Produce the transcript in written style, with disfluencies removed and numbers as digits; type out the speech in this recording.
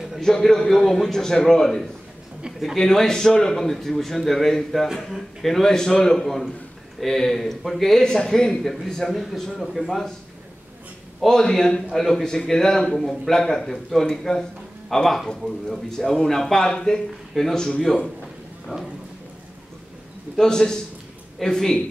Yo creo que hubo muchos errores, de que no es solo con distribución de renta, que no es solo con... porque esa gente precisamente son los que más odian a los que se quedaron como placas tectónicas abajo, porque hubo una parte que no subió, ¿no? Entonces, en fin.